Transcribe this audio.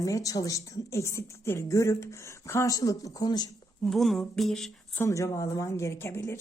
Çalıştığın eksiklikleri görüp karşılıklı konuşup bunu bir sonuca bağlaman gerekebilir.